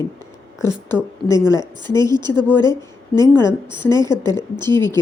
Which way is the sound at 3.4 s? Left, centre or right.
Centre.